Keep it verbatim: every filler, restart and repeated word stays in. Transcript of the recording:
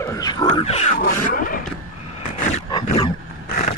It's very disruptive. And then.